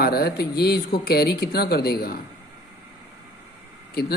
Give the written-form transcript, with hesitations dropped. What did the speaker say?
आ रहा है, तो ये इसको कैरी कितना कर देगा, कितना?